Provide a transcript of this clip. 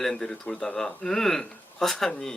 아일랜드를 돌다가 화산이.